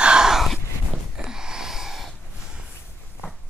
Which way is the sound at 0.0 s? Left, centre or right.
Centre.